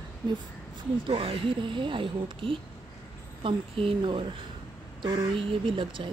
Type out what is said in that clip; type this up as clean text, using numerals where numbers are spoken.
में फूल तो आ ही रहे हैं। I hope कि पम्पकिन और तोरई ये भी लग जाए।